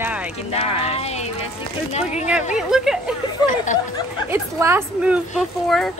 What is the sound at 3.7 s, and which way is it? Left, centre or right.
Speech, left.